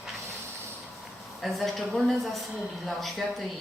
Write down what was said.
Za szczególne zasługi dla oświaty i